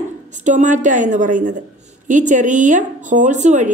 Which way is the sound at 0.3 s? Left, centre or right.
Right.